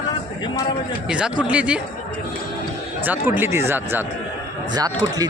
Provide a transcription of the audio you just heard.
ही जात कुठली ती? जात कुठली ती? जात जात जात कुठली?